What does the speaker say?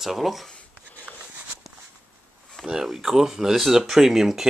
Let's have a look. There we go. Now this is a premium